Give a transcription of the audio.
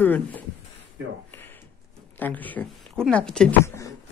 Schön. Ja. Dankeschön. Guten Appetit.